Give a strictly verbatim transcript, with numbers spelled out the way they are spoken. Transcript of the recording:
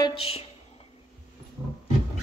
Bridge.